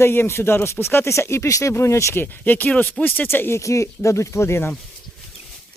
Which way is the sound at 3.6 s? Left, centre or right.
Left.